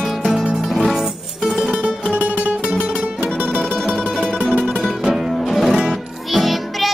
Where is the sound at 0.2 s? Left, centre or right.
Centre.